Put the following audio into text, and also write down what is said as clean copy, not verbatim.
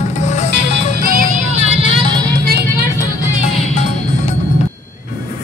देश को आजाद हुए कई वर्ष हो गए हैं।